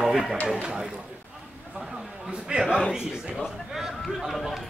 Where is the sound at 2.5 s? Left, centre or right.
Right.